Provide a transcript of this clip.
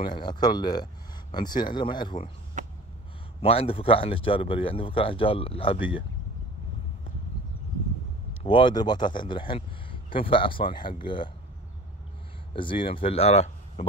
يعني أكثر المهندسين عندنا ما يعرفونه، ما عنده فكرة عن الأشجار البرية، عنده فكرة عن الأشجار العادية. وايد نباتات عندنا الحين تنفع أصلا حق الزينة، مثل الأرة.